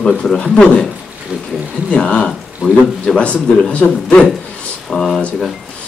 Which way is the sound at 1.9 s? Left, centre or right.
Left.